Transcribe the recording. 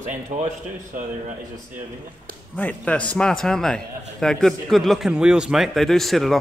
And tyres too, so they're, as you see over here. Mate, they're smart, aren't they? They're good looking wheels, mate. They do set it off.